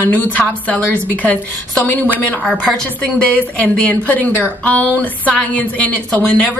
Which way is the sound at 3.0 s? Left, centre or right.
Left.